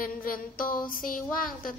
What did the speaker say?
人人都希望得。